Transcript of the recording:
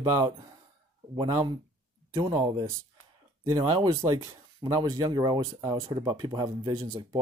About when I'm doing all this, I always like, when I was younger, I always heard about people having visions, like